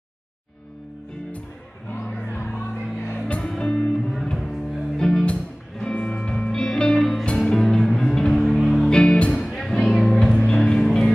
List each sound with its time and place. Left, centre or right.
2.3 s music: left
3.2 s music: left
3.4 s music: centre